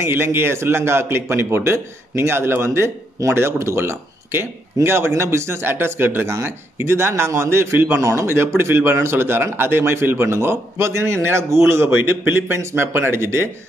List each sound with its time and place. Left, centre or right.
0.0 s speech: right